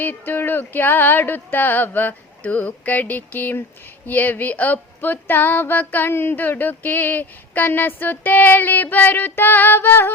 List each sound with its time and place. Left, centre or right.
0.0 s speech: left